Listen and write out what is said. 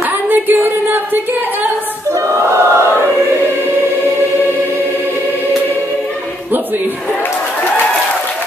And they're good enough to get us glory. Lovely.